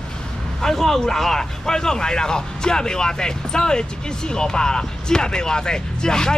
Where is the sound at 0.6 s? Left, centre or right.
Centre.